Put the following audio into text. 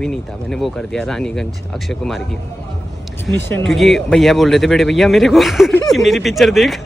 भी नहीं था, मैंने वो कर दिया रानीगंज अक्षय कुमार की, क्योंकि भैया बोल रहे थे बड़े भैया मेरे को कि मेरी पिक्चर देख।